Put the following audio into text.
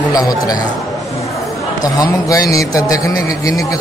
गुला होत रहे। तो हम गईनी तो देखनी कि गिनी के।